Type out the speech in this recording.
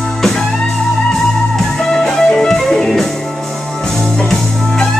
(no speech)